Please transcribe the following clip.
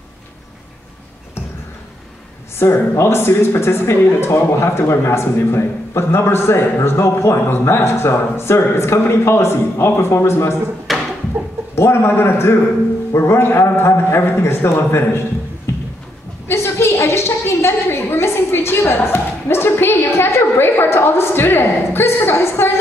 Sir, all the students participating in the tour will have to wear masks when they play. But the numbers say there's no point. Those masks are... Sir, it's company policy. All performers must... What am I gonna do? We're running out of time and everything is still unfinished. Mr. P, I just checked the inventory. We're missing 3 tubas. Mr. P, you can't do Braveheart to all the students. Chris forgot his clarinet.